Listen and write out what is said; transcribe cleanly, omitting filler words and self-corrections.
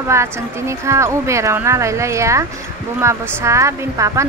Ba chwng tini kha Uber rok nalai laiya, buma bwsa bini papa.